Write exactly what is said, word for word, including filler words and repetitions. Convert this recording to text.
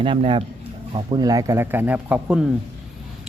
นำนะครับขอบคุณหลายๆกันแล้วกันนะครับ ขอบคุณ